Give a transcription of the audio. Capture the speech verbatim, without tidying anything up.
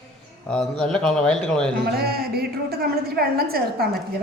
ആ, നല്ല colour, violet colour. നമ്മൾ ബീട്രൂട്ട് നമ്മളിതിൽ വെള്ളം ചേർത്താൻ പറ്റില്ല.